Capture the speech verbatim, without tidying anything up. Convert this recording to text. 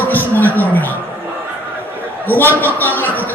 কিছু মনে করবে না। উভয় পক্ষ আমরা।